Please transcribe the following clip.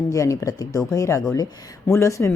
आणि प्रतीक दोघंही रागवले. मुलं स्विमिंग.